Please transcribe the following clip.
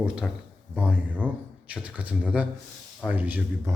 Ortak banyo. Çatı katında da ayrıca bir banyo.